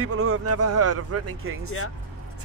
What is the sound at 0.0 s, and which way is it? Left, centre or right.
Speech, right.